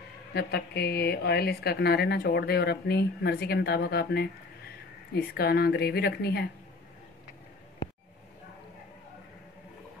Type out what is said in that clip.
जब तक कि ये ऑयल इसका किनारे ना छोड़ दे। और अपनी मर्ज़ी के मुताबिक आपने इसका ना ग्रेवी रखनी है।